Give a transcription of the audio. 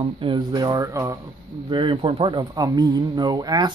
Is they are a very important part of amino